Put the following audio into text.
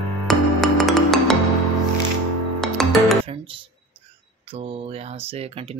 Friends, तो यहाँ से कंटिन्यू।